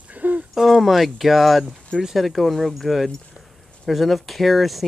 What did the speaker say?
Oh my god. We just had it going real good. There's enough kerosene.